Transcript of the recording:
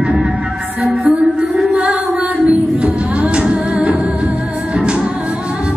Sekuntum mawar merah.